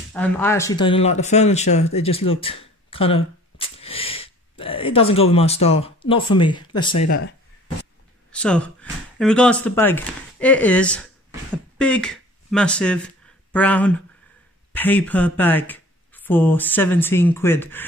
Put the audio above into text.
And I actually don't like the furniture. It just looked kind of, it doesn't go with my style. Not for me, let's say that. So, in regards to the bag, it is a big, massive brown paper bag for 17 quid.